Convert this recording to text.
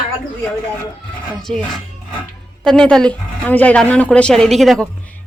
হ্যাঁ, ঠিক আছে, তা নে তাহলে আমি যাই রান্না করে আসি। আর এদিকে দেখো।